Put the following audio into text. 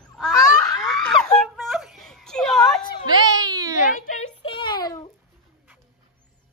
Ai, que ótimo! Vem! Vem, terceiro!